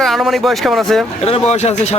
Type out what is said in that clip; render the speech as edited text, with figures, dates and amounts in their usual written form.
আনুমানিক বয়স কেমন আছে? এটার বয়স আছে।